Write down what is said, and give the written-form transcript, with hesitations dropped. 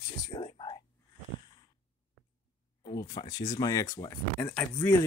She's really my... Well, fine. She's my ex-wife. And I really